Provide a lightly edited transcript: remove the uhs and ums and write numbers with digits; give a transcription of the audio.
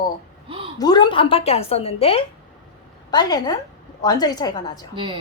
물은 반밖에 안 썼는데 빨래는 완전히 차이가 나죠. 네.